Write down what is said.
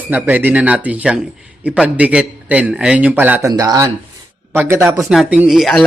Na pwede na natin siyang ipagdikitin. Ayun yung palatandaan. Pagkatapos nating i-align